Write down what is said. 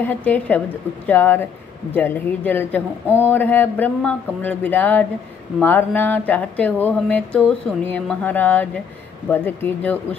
कहते शब्द उच्चार। जल ही जल चहु और है ब्रह्मा कमल विराज। मारना चाहते हो हमें तो सुनिए महाराज। वध की जो उस।